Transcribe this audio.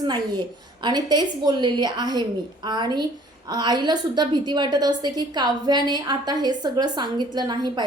नाही आहे आणि तेच बोललेली आहे मी. आणि आईला सुद्धा भीती वाटत असते की काव्याने आता हे सगळं सांगितलं नाही पाहिजे.